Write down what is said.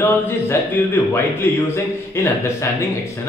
Terminologies that we will be widely using in understanding external.